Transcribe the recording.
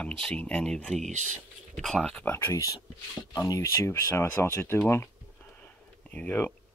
Haven't seen any of these Clarke batteries on YouTube, so I thought I'd do one. Here you go.